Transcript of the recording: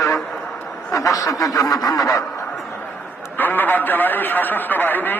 উপস্থিতির জন্য ধন্যবাদ। ধন্যবাদ জানাই সশস্ত্র বাহিনী।